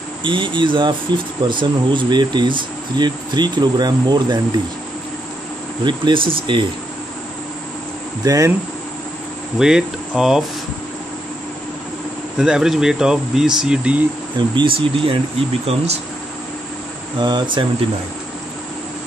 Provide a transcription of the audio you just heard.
E is a fifth person whose weight is 3 kg more than D, replaces A. Then the average weight of B, C, D and E becomes 79.